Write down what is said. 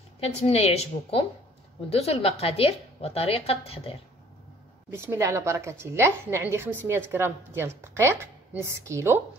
كنتمنى يعجبكم وندوزو المقادير وطريقه التحضير. بسم الله على بركة الله. هنا عندي 500 غرام ديال الدقيق، نص كيلو.